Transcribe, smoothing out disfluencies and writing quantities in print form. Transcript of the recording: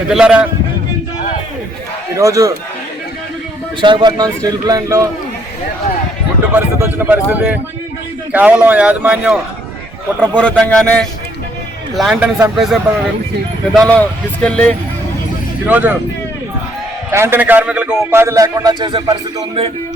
మిత్రులారా, ఈరోజు విశాఖపట్నం స్టీల్ ప్లాంట్లో గుడ్డు పరిస్థితి వచ్చిన పరిస్థితి కేవలం యాజమాన్యం కుట్రపూరితంగానే ప్లాంట్ని చంపేసే విధానంలో తీసుకెళ్లి ఈరోజు క్యాంటీన్ కార్మికులకు ఉపాధి లేకుండా చేసే పరిస్థితి ఉంది.